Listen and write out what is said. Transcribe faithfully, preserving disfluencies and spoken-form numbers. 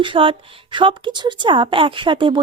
ভবিষ্যৎ সবকিছুর চাপ একসাথে।